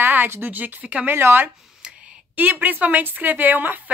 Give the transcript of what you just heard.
Do dia que fica melhor. E principalmente escrever uma